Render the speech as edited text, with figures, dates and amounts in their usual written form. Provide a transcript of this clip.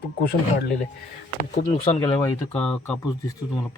कुसून काढलेलं आहे. खूप नुकसान केलं आहे बा. इथं कापूस दिसतो तुम्हाला.